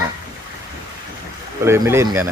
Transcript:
ก็เลยไม่เล่นกันนะ